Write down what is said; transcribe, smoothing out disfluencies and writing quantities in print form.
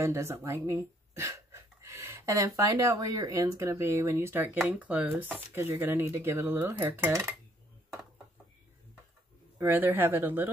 Doesn't like me. And then find out where your end's going to be when you start getting close, because you're going to need to give it a little haircut. Rather have it a little